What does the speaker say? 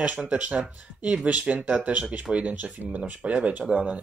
Świąteczne i w święta też jakieś pojedyncze filmy będą się pojawiać, ale one